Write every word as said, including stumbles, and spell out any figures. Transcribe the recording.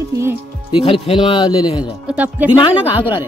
ये खाली फैनवा ले ले हैं। तो तब दिमाग ना कहा तोरा रे।